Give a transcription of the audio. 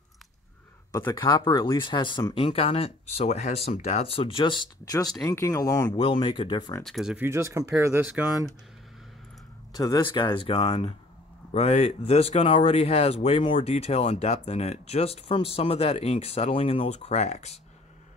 But the copper at least has some ink on it, so it has some depth. So just inking alone will make a difference, because if you just compare this gun to this guy's gun, right, this gun already has way more detail and depth in it just from some of that ink settling in those cracks.